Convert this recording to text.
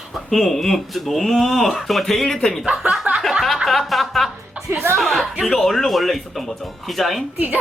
어머 어머, 진짜 너무 정말 daily템이다. 드라마. 이거 얼룩 원래 있었던 거죠? 디자인?